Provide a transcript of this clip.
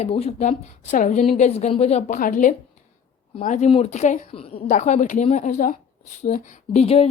बघू शकता, सार्वजनिक गाईज गणपती बाप्पा काढले. मला ती मूर्ती काय दाखवायला भेटली. मग असं DJ.